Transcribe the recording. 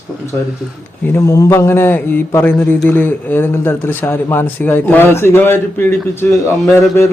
സംസാരിച്ചിട്ടില്ല. ഇതിനു മുമ്പ് അങ്ങനെ ഈ പറയുന്ന രീതിയിൽ ഏതെങ്കിലും തരത്തിൽ മാനസികമായിട്ട് പീഡിപ്പിച്ച് അമ്മയുടെ പേരിൽ.